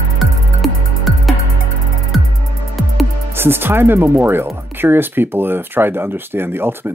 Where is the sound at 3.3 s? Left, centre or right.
Right.